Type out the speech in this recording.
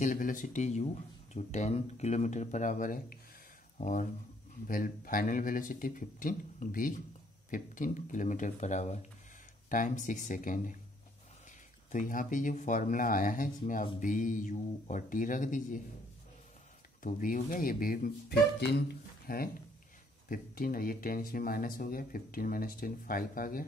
Velocity u जो 10 kilometre per hour है और final velocity 15 v 15 kilometre per hour, time 6 second है। तो यहाँ पे जो फॉर्मूला आया है इसमें आप v, u और t रख दीजिए। तो v हो गया, ये v 15 है, 15 और ये 10 इसमें माइनस हो गया, 15 माइनस 10 5 आ गया।